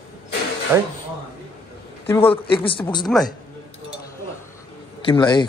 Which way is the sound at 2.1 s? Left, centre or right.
Centre.